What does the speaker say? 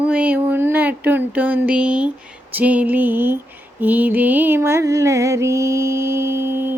నువ్వే ఉన్నట్టుంటుంది చెలి ఇదే మల్లరి.